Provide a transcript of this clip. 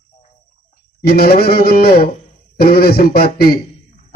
ఈ 40 రోజుల్లో తెలుగుదేశం పార్టీ.